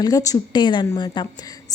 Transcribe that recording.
చుట్టేదన్నమాట.